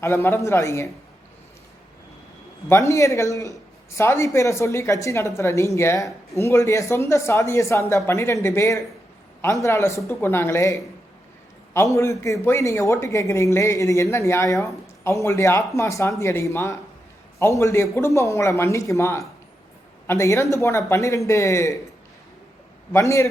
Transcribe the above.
அதை மறந்துடாதீங்க. வன்னியர்கள் சாதி பேரை சொல்லி கட்சி நடத்துகிற நீங்கள் உங்களுடைய சொந்த சாதியை சார்ந்த 12 பேர் ஆந்திராவில் சுட்டு கொன்னாங்களே, அவங்களுக்கு போய் நீங்கள் ஓட்டு கேட்குறீங்களே, இது என்ன நியாயம்? அவங்களுடைய ஆத்மா சாந்தி அடையுமா? அவங்களுடைய குடும்பம் அவங்கள மன்னிக்குமா? அந்த இறந்து போன 12 வன்னியர்.